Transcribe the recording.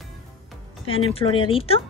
Vean, en floreadito.